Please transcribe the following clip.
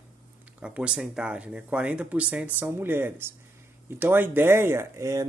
A porcentagem, né? 40% são mulheres. Então a ideia é